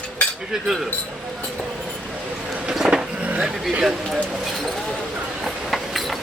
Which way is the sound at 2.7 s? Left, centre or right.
Centre.